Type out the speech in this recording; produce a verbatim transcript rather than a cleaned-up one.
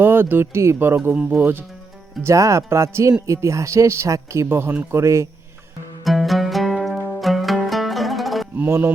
দুটি বড় গম্বুজ, যা প্রাচীন ইতিহাসের সাক্ষী বহন করে। মনো।